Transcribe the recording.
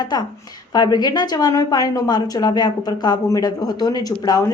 હતા. ફાયર બ્રિગેડના જવાનોએ પાણીનો મારો ચલાવી આગ ઉપર કાબુ મેળવ્યો હતો અને ઝૂંપડાઓને.